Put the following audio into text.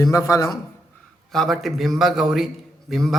బింబఫలం కాబట్టి బింబ గౌరి, బింబ.